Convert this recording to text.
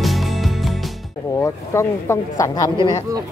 โอ้โหต้องสั่งทำใช่ไหมฮะ?